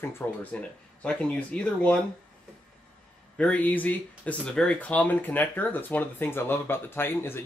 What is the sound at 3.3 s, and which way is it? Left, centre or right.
Speech, centre.